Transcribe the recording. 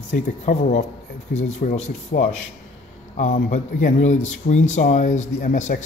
Take the cover off because this way it'll sit flush. But again, really the screen size, the MSX